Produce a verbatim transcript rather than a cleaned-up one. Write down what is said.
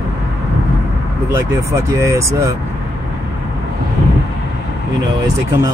Look like they'll fuck your ass up. You know, as they come out.